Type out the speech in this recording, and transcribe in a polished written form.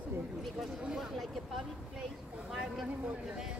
Because it was like a public place for market, for events.